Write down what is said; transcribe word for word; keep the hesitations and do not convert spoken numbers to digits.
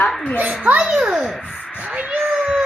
Yapmayalım. Hayır. Hayır.